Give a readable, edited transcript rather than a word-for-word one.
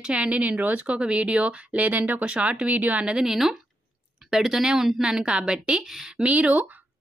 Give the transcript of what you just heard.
చేయండి. నేను రోజుకు ఒక వీడియో లేదంటే ఒక షార్ట్ వీడియో అన్నది నేను పెడుతూనే ఉంటున్నాను కాబట్టి మీరు.